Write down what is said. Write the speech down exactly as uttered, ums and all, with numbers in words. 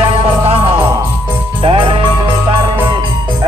Yang pertama dari Bestari.